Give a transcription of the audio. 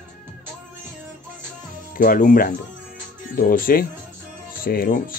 Que va alumbrando. 12, 0,